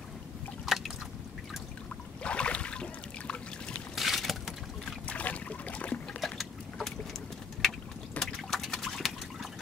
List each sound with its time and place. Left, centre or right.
0.7 s drip: centre
2.2 s boat: left
3.9 s boat: centre
5.0 s boat: left
6.2 s boat: centre
8.2 s liquid: centre